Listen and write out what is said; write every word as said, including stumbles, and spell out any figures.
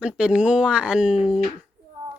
มันเป็นงัวอัน